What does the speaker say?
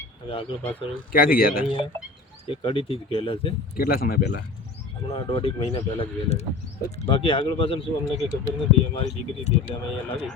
હવે આગળ પાછળ. ક્યાંથી ગયા હતા? અહીંયા એ કડીથી જ ગયેલા છે. કેટલા સમય પહેલા? હમણાં દોઢેક મહિના પહેલાં જ ગયેલા છે. બાકી આગળ પાછળ શું અમને કંઈ ખબર નથી. અમારી દીકરી હતી એટલે અમે અહીંયા લાવી.